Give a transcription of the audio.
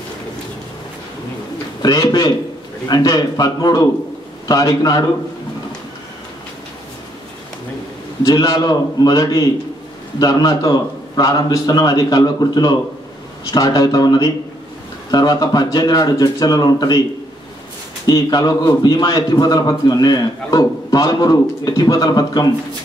రేపే అంటే 13 తారీఖు నాడు జిల్లాలో మొదటి ధర్నాతో ప్రారంభిస్తున్నాం. అది కల్వకుర్తిలో స్టార్ట్ అవుతూ ఉన్నది. తర్వాత 18 నాడు జడ్చర్లలో ఉంటుంది. ఈ కల్వకు భీమా ఎత్తిపోతల పథకం, పాలమూరు ఎత్తిపోతల పథకం.